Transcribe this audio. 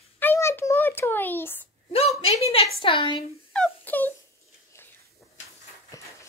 I want more toys. No, maybe next time. Okay.